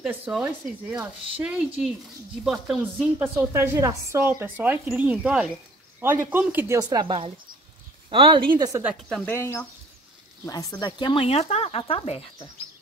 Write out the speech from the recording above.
Pessoal, vocês veem, ó, cheio de botãozinho pra soltar girassol, pessoal. Olha que lindo, olha. Olha como que Deus trabalha. Ó, linda essa daqui também, ó. Essa daqui amanhã tá aberta.